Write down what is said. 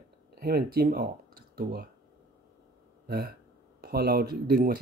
ให้มันจิ้มออกจากตัว นะ พอเราดึงมา